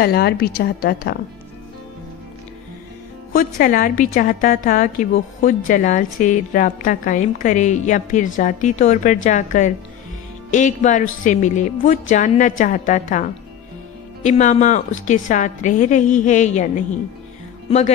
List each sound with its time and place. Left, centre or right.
0.0 s a woman's voice: left
3.3 s a woman's voice: left